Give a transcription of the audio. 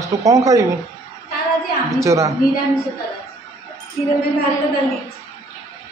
ତୁ କ'ଣ ଖାଇବୁ? ତାର ଆଜି ଆମିଷ। ବିଚରା। ନିରାମିଷ ତାର ଆଜି। କ୍ଷୀର ପାଇଁ ଭାତ ଡାଲି।